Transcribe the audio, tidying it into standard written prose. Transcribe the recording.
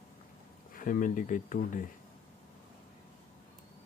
Family Guy 2D.